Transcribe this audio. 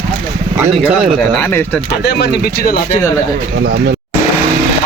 ಏನು ಚೆನ್ನಾಗಿರುತ್ತಾ? ನಾನೇ ಎಷ್ಟಂತ. ಅದೇ ಮೊನ್ನೆ ಬಿಚ್ಚಿದಲ್ಲ, ಅದೇ. ಅಲ್ಲ, ಆಮೇಲೆ.